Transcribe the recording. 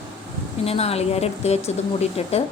പിന്നെ നാളികേരം എടുത്ത് വെച്ചതും കൂടി ഇട്ടിട്ട്.